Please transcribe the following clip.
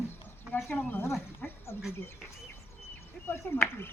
நீ அடிச்சு என்ன பண்ணுவ? அப்படி கொட்டுவேன். இப்போ அடிச்சா மாட்டி.